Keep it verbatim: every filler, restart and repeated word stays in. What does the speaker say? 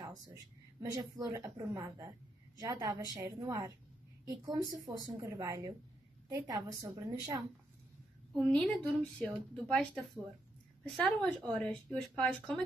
Descalços, mas a flor aprumada já dava cheiro no ar, e, como se fosse um carvalho, deitava sombra no chão. O menino adormeceu debaixo da flor. Passaram as horas e os pais, como.